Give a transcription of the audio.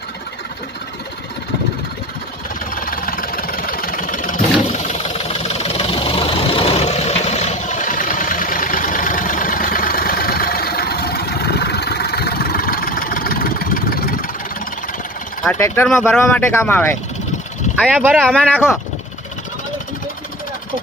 આ ટ્રેક્ટરમાં ભરવા માટે કામ આવે. અહીંયા ભરો, આમાં નાખો.